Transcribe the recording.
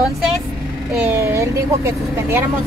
Entonces, él dijo que suspendiéramos.